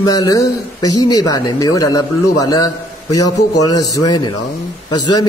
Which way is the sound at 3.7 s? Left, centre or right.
Centre.